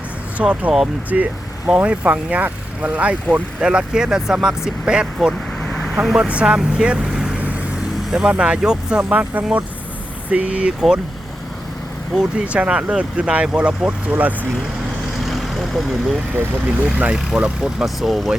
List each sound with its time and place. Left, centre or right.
0.3 s speech: centre
5.6 s vehicle: centre
5.9 s speech: centre
12.1 s speech: centre
15.4 s vehicle: centre
17.0 s speech: centre